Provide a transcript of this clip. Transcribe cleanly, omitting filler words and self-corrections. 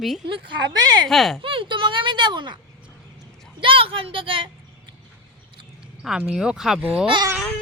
তুমি খাবে? হ্যাঁ। তোমাকে আমি দেবো না, যাও ওখান থেকে। আমিও খাবো।